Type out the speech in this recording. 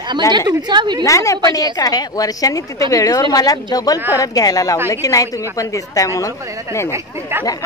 म्हणजे तुमचा व्हिडिओ नाही नाही, पण एक आहे, वर्षांनी तिथे वेळेवर मला डबल परत घ्यायला लावलं की नाही तुम्ही पण दिसताय म्हणून. नाही नाही.